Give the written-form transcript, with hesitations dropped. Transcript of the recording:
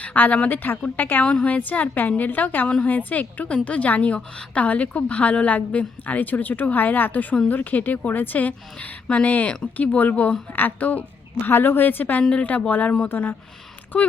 আর আমাদের ঠাকুরটা কেমন হয়েছে আর প্যান্ডেলটাও কেমন হয়েছে একটু কিন্তু জানিও, তাহলে খুব ভালো লাগবে। আর এই ছোটো ছোটো ভাইরা এত সুন্দর খেটে করেছে, মানে কি বলবো, এত ভালো হয়েছে প্যান্ডেলটা বলার মতো না, খুবই।